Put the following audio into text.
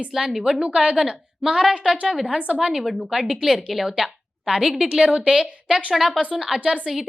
ला निवडणूक आयोगानं महाराष्ट्राच्या विधानसभा निवडणुका डिक्लेअर केल्या होत्या. तारीख डिक्लेअर होते त्या क्षणापासून आचारसंहितेच्या.